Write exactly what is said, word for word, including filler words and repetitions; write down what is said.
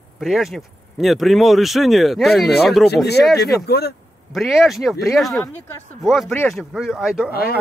Брежнев. Нет, принимал решение тайное Не, не, не, Андропов. Брежнев. Года? Брежнев, Брежнев. А мне кажется, Вот Брежнев. Ну, I don't, I,